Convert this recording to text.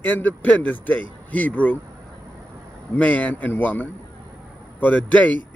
Independence Day, Hebrew man and woman. For the day